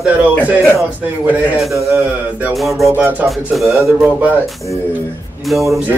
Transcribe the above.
That old TED Talks thing where they had the that one robot talking to the other robot. Yeah. You know what I'm saying?